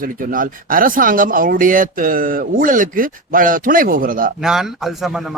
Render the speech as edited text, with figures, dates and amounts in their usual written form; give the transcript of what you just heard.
சொல்லி சொன்னால் அரசாங்கம் அவருடைய ஊழலுக்கு துணை போகிறதா? நான் அது சம்பந்தமாக.